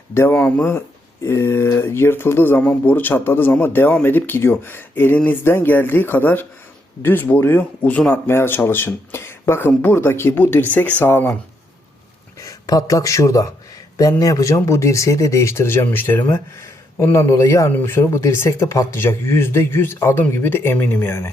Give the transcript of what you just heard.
Devamı yırtıldığı zaman, boru çatladığı zaman devam edip gidiyor. Elinizden geldiği kadar düz boruyu uzun atmaya çalışın. Bakın buradaki bu dirsek sağlam. Patlak şurada. Ben ne yapacağım? Bu dirseği de değiştireceğim müşterime. Ondan dolayı yarın müşteri bu dirsek de patlayacak. %100 adım gibi de eminim yani.